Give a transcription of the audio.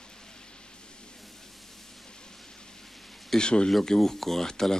Eso es lo que busco hasta las